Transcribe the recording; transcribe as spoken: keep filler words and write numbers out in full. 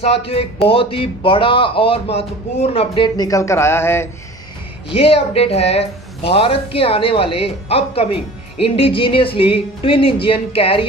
साथियों, एक बहुत ही बड़ा और महत्वपूर्ण अपडेट निकल कर आया है। ये अपडेट है भारत के आने वाले upcoming indigenously twin engine carrier।